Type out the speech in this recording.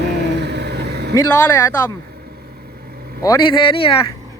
มิดล้อเลยไอ้ต้อม โอ้นี่เทนี่นะ